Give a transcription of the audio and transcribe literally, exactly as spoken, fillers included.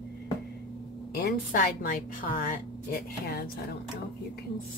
Inside my pot, it has, I don't know if you can